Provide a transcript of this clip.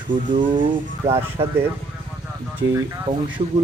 শুধু প্রাসাদের যে অংশগুলো।